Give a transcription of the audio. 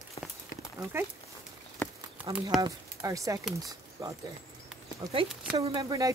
Okay, and we have our second rod there. Okay, so remember now